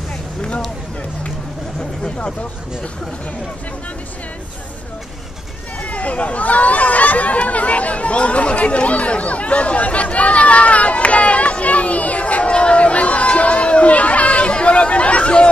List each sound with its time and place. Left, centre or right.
5.8 s speech: left